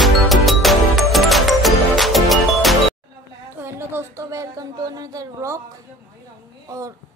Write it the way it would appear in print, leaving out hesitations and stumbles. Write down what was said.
तो हेलो दोस्तों, welcome to another vlog. और।